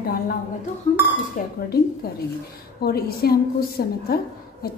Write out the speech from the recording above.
डालना होगा तो हम उसके अकॉर्डिंग करेंगे। और इसे हम कुछ समय तक।